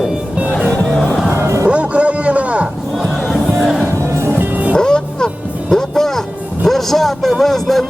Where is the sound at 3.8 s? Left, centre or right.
Right.